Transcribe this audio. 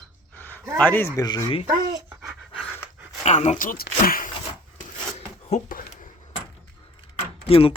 А різьби живі. А ну тут. Хоп. Ні, ну.